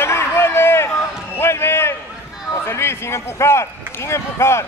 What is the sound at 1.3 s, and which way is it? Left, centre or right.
Basketball bounce, left.